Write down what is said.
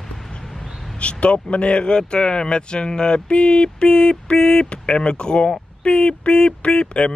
Stop meneer Rutte met zijn piep, piep, piep. En Macron piep, piep, piep. En